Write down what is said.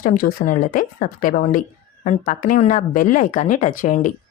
Time చూస్తున్నట్లయితే subscribe అవ్వండి and పక్కనే ఉన్న బెల్ ఐకాన్ని టచ్ చేయండి.